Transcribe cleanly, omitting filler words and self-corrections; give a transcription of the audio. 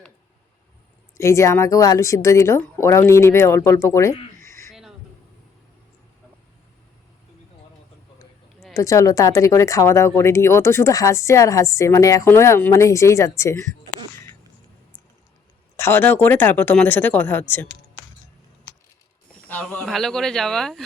এই যে আমাকেও আলু সিদ্ধ দিল, ওরাও নিয়ে নেবে অল্প অল্প করে। তো চলো তাড়াতাড়ি করে খাওয়া দাওয়া করে নিই। ও তো শুধু হাসছে আর হাসছে, মানে এখনও মানে হেসেই যাচ্ছে। খাওয়া দাওয়া করে তারপর তোমাদের সাথে কথা হচ্ছে। ভালো করে যাওয়া।